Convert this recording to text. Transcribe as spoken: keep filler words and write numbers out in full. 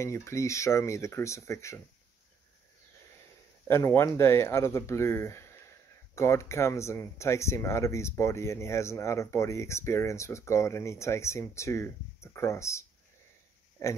You please show me the crucifixion? And one day, out of the blue, God comes and takes him out of his body, and he has an out-of-body experience with God, and he takes him to the cross. And